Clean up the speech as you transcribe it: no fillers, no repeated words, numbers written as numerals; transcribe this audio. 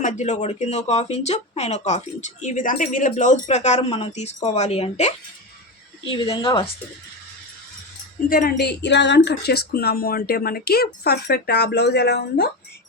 మధ్యలో కూడా కింద ఒక హాఫ్ ఇంచు, పైన ఒక హాఫ్ ఇంచు. ఈ విధంగా అంటే వీళ్ళ బ్లౌజ్ ప్రకారం మనం తీసుకోవాలి అంటే ఈ విధంగా వస్తుంది. ఇంతేనండి. ఇలాగాని కట్ చేసుకున్నాము అంటే మనకి పర్ఫెక్ట్ ఆ బ్లౌజ్ ఎలా ఉందో.